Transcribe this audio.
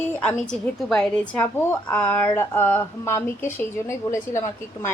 আমি যেহেতু বাইরে যাব আর মামিকে সেই জন্যই বলেছিলাম আর কি একটু।